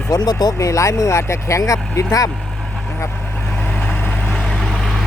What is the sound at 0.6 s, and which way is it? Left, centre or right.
Speech, left.